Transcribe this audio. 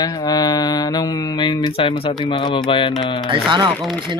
Anong may mensahe mo sa ating mga kababayan na Ay sana kung sino.